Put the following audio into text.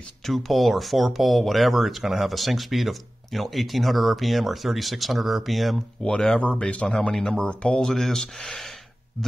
2-pole or 4-pole, whatever. It's going to have a sync speed of, you know, 1800 RPM or 3600 RPM, whatever, based on how many number of poles it is.